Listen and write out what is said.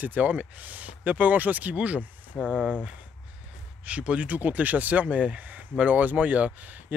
Mais il n'y a pas grand chose qui bouge. Je suis pas du tout contre les chasseurs, mais malheureusement il y a